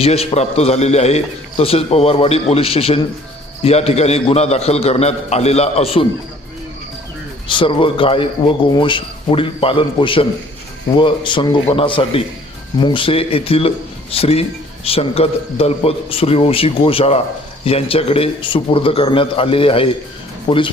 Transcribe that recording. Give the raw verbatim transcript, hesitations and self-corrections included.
यश प्राप्त झालेले आहे. तसेच पवारवाडी पोलीस स्टेशन या ठिकाणी गुन्हा दाखल करण्यात आलेला असून सर्व गाय व गोवंश पुढील पालनपोषण व संगोपनासाठी मुंगसे येथील श्री शंकत दलपत सूर्यवंशी गोशाळा यांच्याकडे सुपूर्द करण्यात आलेले आहे. पोलीस.